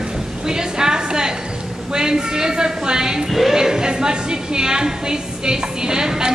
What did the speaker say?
We just ask that when students are playing, as much as you can, please stay seated and